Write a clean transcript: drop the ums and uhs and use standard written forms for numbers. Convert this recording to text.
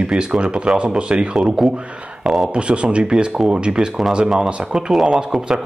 GPS-kou, že potreboval som proste rýchlo ruku. Pustil som GPS-ku na zem a ona sa kotúlala z kopca.